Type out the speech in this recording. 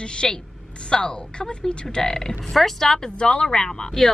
shape. So come with me today. First stop is Dollorama. Yo,